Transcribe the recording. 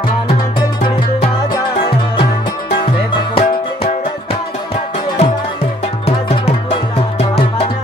افغانان تل کړې دعا ده. خدای به قبول کړي یو ورځ دا سختې اسانې، راځي به ټوله افغانان.